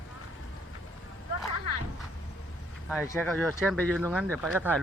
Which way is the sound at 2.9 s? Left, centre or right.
Centre.